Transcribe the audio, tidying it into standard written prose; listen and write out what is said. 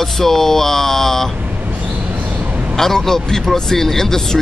So I don't know, people are saying the industry.